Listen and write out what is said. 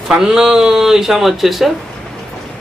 Fun విషయం వచ్చేసి.